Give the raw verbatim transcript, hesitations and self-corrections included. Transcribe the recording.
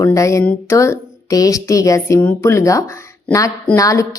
ఎంతో టేస్టీగా, సింపుల్గా నా నాలుగు.